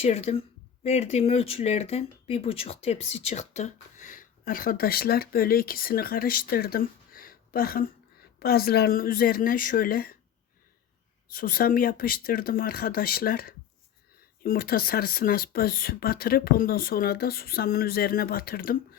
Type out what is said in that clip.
Pişirdim. Verdiğim ölçülerden 1,5 tepsi çıktı. Arkadaşlar böyle ikisini karıştırdım. Bakın bazılarının üzerine şöyle susam yapıştırdım arkadaşlar. Yumurta sarısına batırıp ondan sonra da susamın üzerine batırdım.